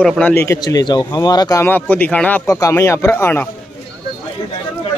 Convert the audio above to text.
और अपना लेके चले जाओ। हमारा काम है आपको दिखाना, आपका काम है यहाँ पर आना।